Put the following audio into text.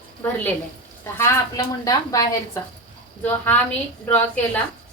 भरलेला आहे. तर हा आपला मुंडा बाहेरचा जो हा मी ड्रॉ केला.